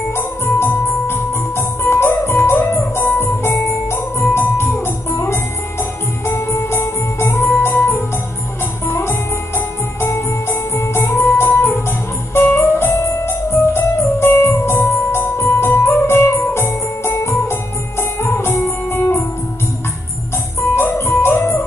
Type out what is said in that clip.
(no speech)